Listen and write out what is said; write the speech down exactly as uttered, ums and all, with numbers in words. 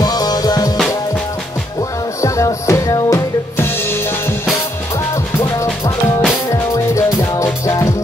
我让小鸟欣然为这灿烂，我让花朵依然为这腰斩。